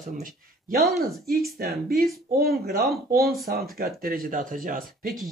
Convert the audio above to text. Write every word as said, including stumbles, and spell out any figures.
Atılmış. Yalnız X'ten biz on gram on santigrat derecede atacağız. Peki.